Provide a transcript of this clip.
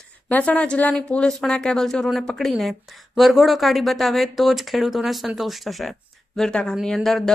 મહેસાણા જિલ્લાની પોલીસ પણ આ કેબલ ચોરોને પકડીને વરઘોડો કાઢી બતાવે તો જ ખેડૂતોને સંતોષ થશે. વિરતા ગામની અંદર.